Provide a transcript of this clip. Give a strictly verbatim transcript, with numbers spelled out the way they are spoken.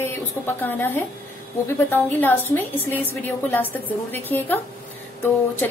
उसको पकाना है वो भी बताऊंगी लास्ट में, इसलिए इस वीडियो को लास्ट तक जरूर देखिएगा। तो चलिए।